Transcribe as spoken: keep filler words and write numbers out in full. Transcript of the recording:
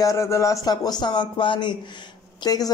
Are the last lap, Osama Kwani takes.